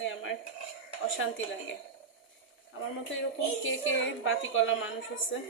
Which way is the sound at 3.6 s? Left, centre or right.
Left.